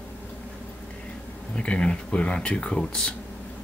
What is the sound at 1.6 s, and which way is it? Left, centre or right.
Speech, left.